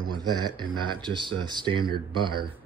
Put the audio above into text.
With that and not just a standard bar.